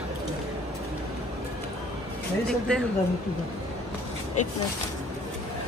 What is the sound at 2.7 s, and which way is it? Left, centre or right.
Speech, centre.